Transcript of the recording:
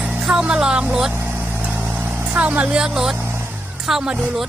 เข้ามาลองรถ เข้ามาเลือกรถ เข้ามาดูรถ